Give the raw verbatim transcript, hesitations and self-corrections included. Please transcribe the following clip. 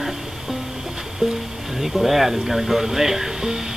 I think that is gonna go to there.